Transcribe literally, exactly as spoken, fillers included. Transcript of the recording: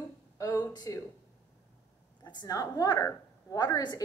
O two. That's not water. Water is